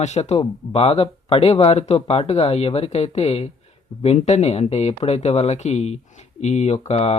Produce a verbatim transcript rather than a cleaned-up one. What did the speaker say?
సమస్యతో బాధపడే వారితో పాటుగా ఎవరికైతే వెంటనే, అంటే ఎప్పుడైతే వాళ్ళకి ఈ యొక్క.